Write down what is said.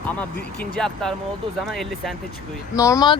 Ama bu ikinci aktarma olduğu zaman 50 sente çıkıyor. Normal.